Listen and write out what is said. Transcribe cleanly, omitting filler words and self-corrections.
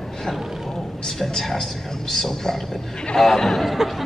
It's fantastic. I'm so proud of it.